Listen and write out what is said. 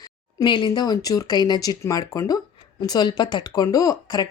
ಮೇಲಿಂದ ಒಂಚೂರು ಕೈನ ಜಿಟ್ಟು ಮಾಡಿಕೊಂಡು ಒಂದು ಸ್ವಲ್ಪ ತಟ್ಕೊಂಡು ಕರೆಕ್ಟ್.